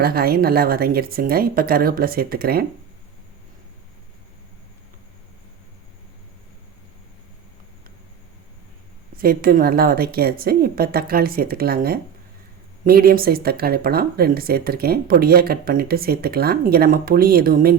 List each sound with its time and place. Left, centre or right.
0.0 s speech: right
9.1 s speech: right